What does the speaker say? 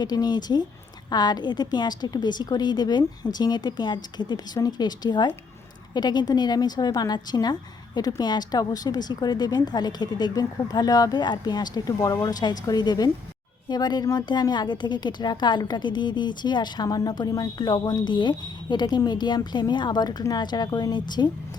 কেটে নিয়েছি। আর এতে পেঁয়াজটা একটু বেশি করেই দেবেন, ঝিঙেতে পেঁয়াজ খেতে ভীষণই টেস্টি হয়। এটা কিন্তু নিরামিষভাবে বানাচ্ছি না, একটু পেঁয়াজটা অবশ্যই বেশি করে দেবেন, তাহলে খেতে দেখবেন খুব ভালো হবে। আর পেঁয়াজটা একটু বড় বড় সাইজ করেই দেবেন। এবার এর মধ্যে আমি আগে থেকে কেটে রাখা আলুটাকে দিয়ে দিয়েছি, আর সামান্য পরিমাণ একটু লবণ দিয়ে এটাকে মিডিয়াম ফ্লেমে আবার একটু নাড়াচাড়া করে নিচ্ছি।